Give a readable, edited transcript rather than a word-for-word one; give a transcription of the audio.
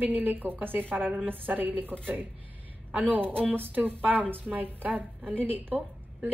Binili ko kasi para naman sa sarili ko to eh. Ano, almost 2 pounds. My God. Ang liliit oh.